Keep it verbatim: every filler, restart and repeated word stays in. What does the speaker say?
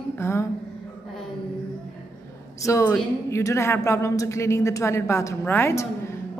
Uh-huh. And kitchen. So You don't have problem to cleaning the toilet bathroom, right? No, no, no.